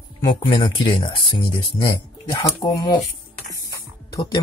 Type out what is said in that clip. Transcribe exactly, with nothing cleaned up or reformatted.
木目の綺麗な杉ですね。で、箱もとて